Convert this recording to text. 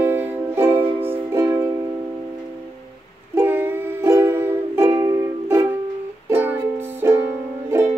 Lives forever, but not so.